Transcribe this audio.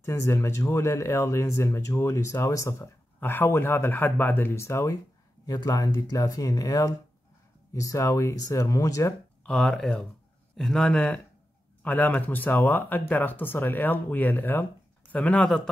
تنزل مجهولة، ال L ينزل مجهول، يساوي 0. أحول هذا الحد بعد اللي يساوي، يطلع عندي 30 L يساوي، يصير موجب RL. هنا علامة مساواة، أقدر أختصر ال L ويا ال L، فمن هذا.